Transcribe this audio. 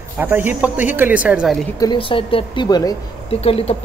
आता ही फक्त ही कली साईड झाली, ही कली साईड त्या टिबल आहे, ती कली तर.